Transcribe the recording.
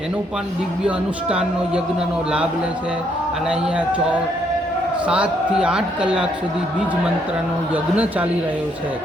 એનું પણ દિવ્ય અનુષ્ઠાનનો યજ્ઞનો લાભ લે છે. અને અહીંયા 7થી 8 કલાક સુધી બીજ મંત્રનો યજ્ઞ ચાલી રહ્યો છે.